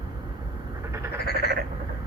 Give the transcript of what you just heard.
(no speech)